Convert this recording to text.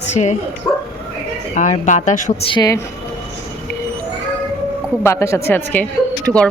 আর বাতাস হচ্ছে, খুব বাতাস আছে আজকে, একটু গরম।